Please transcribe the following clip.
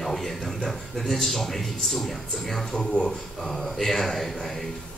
谣言等等。那但这种媒体素养，怎么样透过AI 来？